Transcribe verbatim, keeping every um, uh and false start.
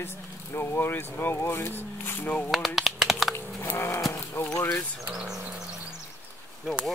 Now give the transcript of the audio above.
No worries, no worries, no worries, no worries, no worries.